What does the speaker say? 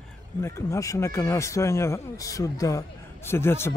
Naša neka nastojanja su da se deca